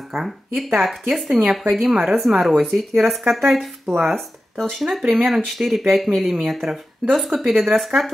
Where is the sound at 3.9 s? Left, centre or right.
Centre.